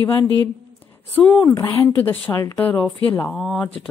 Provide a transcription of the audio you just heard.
Ivan did? Soon ran to the shelter of a large tree.